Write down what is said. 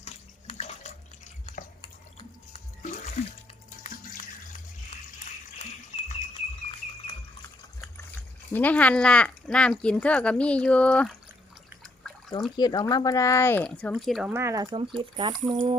อยู่ในหันละน้ำกินเธอก็มีอยู่ สมคิดออกมาบ่ได้ สมคิดออกมาแล้วสมคิดกัดหมู